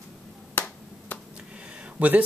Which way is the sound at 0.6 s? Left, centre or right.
Left.